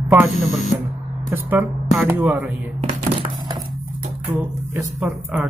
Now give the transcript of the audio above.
5 number pin, इस पर audio आ रही है, तो इस पर।